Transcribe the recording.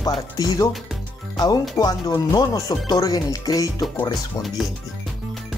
Partido, aun cuando no nos otorguen el crédito correspondiente.